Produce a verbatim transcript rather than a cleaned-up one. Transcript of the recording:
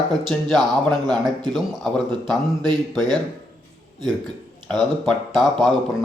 தாக்கல் செஞ்ச ஆவணங்கள் அனைத்திலும் அவரது தந்தை பெயர் இருக்குது. அதாவது பட்டா, பாகப்பிரிவினை.